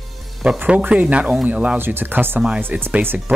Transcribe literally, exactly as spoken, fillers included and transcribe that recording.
But Procreate not only allows you to customize its basic